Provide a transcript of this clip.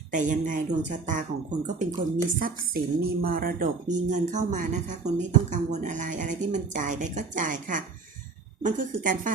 แต่ยังไงดวงชะตาของคุณก็เป็นคนมีทรัพย์สิน มีมรดก มีเงินเข้ามานะคะ คุณไม่ต้องกังวลอะไร อะไรที่มันจ่ายไปก็จ่ายค่ะ มันก็คือการฟาด